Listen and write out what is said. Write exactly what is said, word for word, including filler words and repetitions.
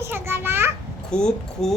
सगळ्याला खूप खूप.